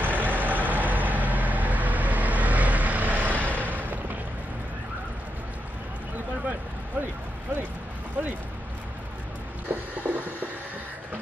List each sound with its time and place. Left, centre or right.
0.0 s vehicle: right
9.7 s printer: right